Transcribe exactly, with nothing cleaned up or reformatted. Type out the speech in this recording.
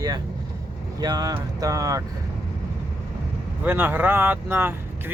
Я так. Виноградна.